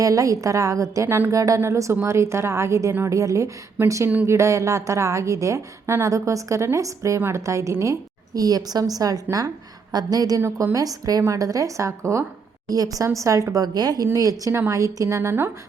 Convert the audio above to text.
ಎಲ್ಲ ಈ ಥರ ಆಗುತ್ತೆ. ನನ್ನ ಗಾರ್ಡನಲ್ಲೂ ಸುಮಾರು ಈ ಥರ ಆಗಿದೆ ನೋಡಿ. ಅಲ್ಲಿ ಮೆಣಸಿನ ಗಿಡ ಎಲ್ಲ ಆ ಥರ ಆಗಿದೆ. ನಾನು ಅದಕ್ಕೋಸ್ಕರನೇ ಸ್ಪ್ರೇ ಮಾಡ್ತಾಯಿದ್ದೀನಿ. ಈ ಎಪ್ಸಮ್ ಸಾಲ್ಟನ್ನ 15 ದಿನಕ್ಕೊಮ್ಮೆ ಸ್ಪ್ರೇ ಮಾಡಿದ್ರೆ ಸಾಕು. ಈ ಎಪ್ಸಮ್ ಸಾಲ್ಟ್ ಬಗ್ಗೆ ಇನ್ನೂ ಹೆಚ್ಚಿನ ಮಾಹಿತಿನ ನಾನು